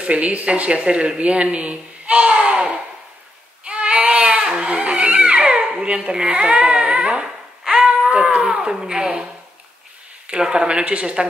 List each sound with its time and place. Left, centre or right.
0.0 s a child's voice: right
0.7 s a child's voice: right
3.6 s baby cry: right
4.5 s a sound: right
5.8 s speech: right
7.6 s a sound: right
8.1 s speech: right
10.4 s speech: centre